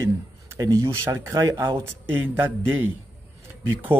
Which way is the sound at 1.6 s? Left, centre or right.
Right.